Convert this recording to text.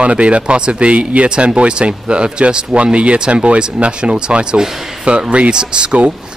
Barnaby. They're part of the Year 10 boys team that have just won the Year 10 boys national title for Reed's School.